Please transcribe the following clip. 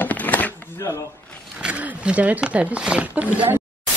Mais derrière tout, t'abuses, pourquoi.